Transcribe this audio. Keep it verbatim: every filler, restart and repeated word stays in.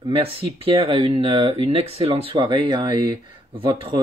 Merci Pierre et une, une excellente soirée, hein, et votre